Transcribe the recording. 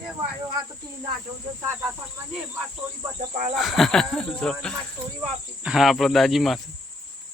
હા, આપણો દાજીમાં છે.